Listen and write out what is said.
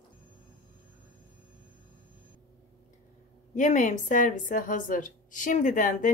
Yemeğim servise hazır. Şimdiden de.